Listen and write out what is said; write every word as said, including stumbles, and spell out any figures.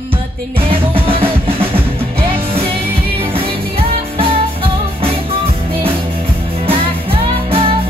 But they never wanna leave. X's and the O's, they haunt me like ghosts.